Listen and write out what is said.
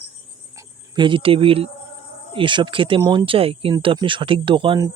Vegetable এসব খেতে মন চায়, কিন্তু আপনি সঠিক দোকান।